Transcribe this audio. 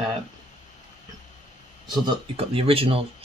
So that you've got the original